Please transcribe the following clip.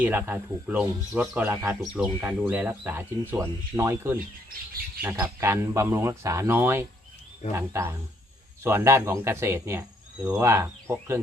ราคาถูกลง รถก็ราคาถูกลง การดูแลรักษาชิ้นส่วนน้อยขึ้น นะครับ การบำรุงรักษาน้อย ต่างๆ ส่วนด้านของเกษตรเนี่ยหรือว่าพวกเครื่อง